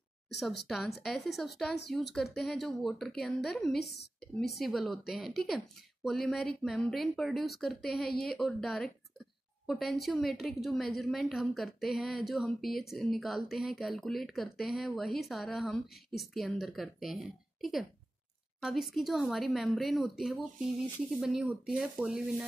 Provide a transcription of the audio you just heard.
Substance, ऐसे substance use करते हैं जो वाटर के अंदर मिसिबल होते हैं, ठीक है। Polymeric membrane produce करते हैं ये, और डायरेक्ट पोटेंशियोमेट्रिक जो मेजरमेंट हम करते हैं, जो हम पीएच निकालते हैं, कैलकुलेट करते हैं, वही सारा हम इसके अंदर करते हैं, ठीक है। अब इसकी जो हमारी मेम्ब्रेन होती है वो पीवीसी की बनी होती है, पॉलीविनाइल।